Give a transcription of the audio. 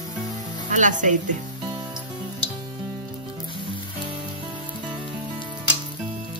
al aceite.